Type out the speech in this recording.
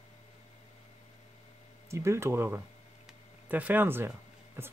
Die Bildröhre. Der Fernseher. Es